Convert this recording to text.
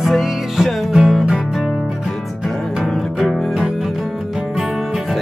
It's a time to groove.